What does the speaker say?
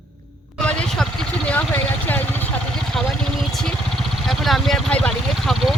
আমাদের সব কিছু নেওয়া হয়ে গেছে, আর সাথে যে খাবার নিয়ে নিয়েছি, এখন আমি আর ভাই বাড়ি গিয়ে খাবো।